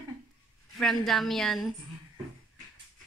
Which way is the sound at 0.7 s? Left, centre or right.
Centre.